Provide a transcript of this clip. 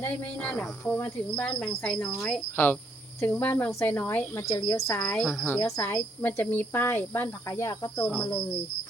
ได้ไม่นั่นอ่ะพอมาถึงบ้านบางไทรน้อย ครับ ถึงบ้านบางไทรน้อย มันจะเลี้ยวซ้าย อ่าฮะ เลี้ยวซ้ายมันจะมีป้ายบ้านผักกายาก็ตรงมาเลย